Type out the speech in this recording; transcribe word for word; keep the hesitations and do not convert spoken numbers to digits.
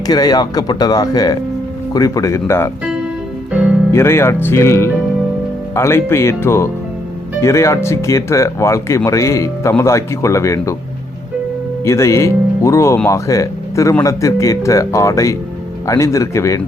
கிரையாக்கப்பட்டதாக குறிப்பிடுகின்றார். இறையாட்சியில் அழைப்பை ஏற்றோர் இறையாட்சிக்கேற்ற வாழ்க்கை முறையை தமதாக்கி கொள்ள வேண்டும். இதை உருவமாக திருமணத்திற்கேற்ற ஆடை அணிந்திருக்க வேண்டும்.